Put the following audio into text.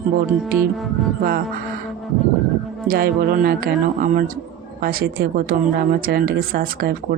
বোনটি বা যাই বলো না কেন, আমার পাশে থেকো তোমরা, আমার চ্যানেলটাকে সাবস্ক্রাইব করে।